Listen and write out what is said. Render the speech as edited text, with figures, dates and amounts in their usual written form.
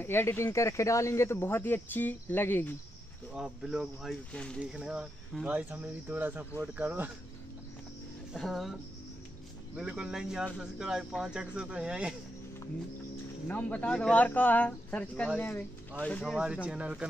Editing करके डालेंगे तो बहुत ही अच्छी लगेगी। तो आप ब्लॉग भाई को क्या देखना यार। गाइस हमें भी थोड़ा सपोर्ट करो। हाँ, बिल्कुल नहीं यार, सब्सक्राइब 500 तो है ही। नाम बता दो यार, का है सर्च करने में। गाइस हमारे चैनल का।